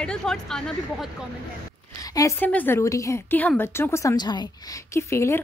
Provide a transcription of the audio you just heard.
Thoughts आना भी बहुत कॉमन है। ऐसे में ज़रूरी है कि हम बच्चों को समझाएं कि फेलियर।